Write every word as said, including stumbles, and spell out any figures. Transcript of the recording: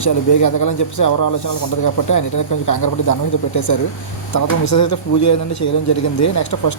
చాలా బేగ ఎదగాలని చెప్పేసి ఎవరు ఆలోచనలు ఉంటుంది కాబట్టి ఆయన ఏంటంటే కొంచెం కంగారు పడి దండం అయితే పెట్టేశారు. తర్వాత మిస్సెస్ అయితే పూజ ఏంటంటే చేయడం జరిగింది. Next first.